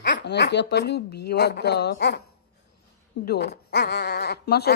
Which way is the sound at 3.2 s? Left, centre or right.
Left.